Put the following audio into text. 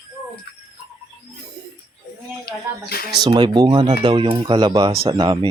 So may bunga na daw yung kalabasa namin.